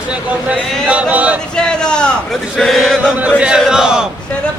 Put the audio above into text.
പ്രതിഷേധം. പ്രതിഷേധം, പ്രതിഷേധം.